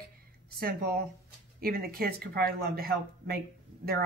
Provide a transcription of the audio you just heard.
Simple. Even the kids could probably love to help make their